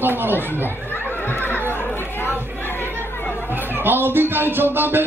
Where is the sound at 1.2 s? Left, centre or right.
Left.